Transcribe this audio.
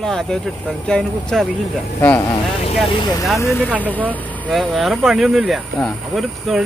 ആദ്യമായിട്ട് എടുത്തത്. എനിക്ക് അതിനെ കുറിച്ച് അറിയില്ല. എനിക്കറിയില്ല. ഞാൻ ഇതിൽ കണ്ടപ്പോ വേറെ പണിയൊന്നുമില്ല, അപ്പൊ ഒരു തൊഴിൽ.